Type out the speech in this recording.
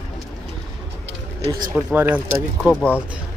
Eksport variantdagi Cobalt.